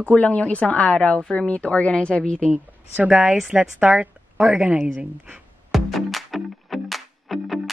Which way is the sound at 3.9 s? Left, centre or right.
Right.